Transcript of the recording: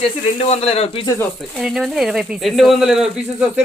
వచ్చేసి 220 పీసెస్ వస్తాయి. 220 pieces. 220 pieces వస్తాయి.